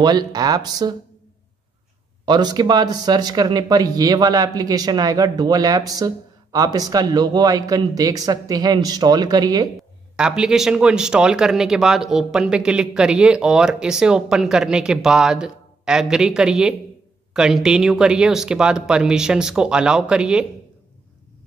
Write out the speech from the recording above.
Dual apps और उसके बाद सर्च करने पर ये वाला एप्लीकेशन आएगा, डुअल ऐप्स। आप इसका लोगो आइकन देख सकते हैं, इंस्टॉल करिए। एप्लीकेशन को इंस्टॉल करने के बाद ओपन पे क्लिक करिए और इसे ओपन करने के बाद एग्री करिए, कंटिन्यू करिए, उसके बाद परमिशंस को अलाउ करिए।